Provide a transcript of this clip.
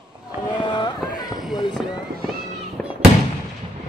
What is that?